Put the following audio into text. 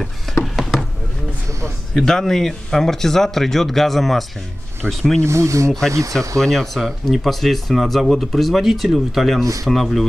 И данный амортизатор идет газомасляный. То есть мы не будем уходить и отклоняться непосредственно от завода-производителя. Виталиан устанавливает.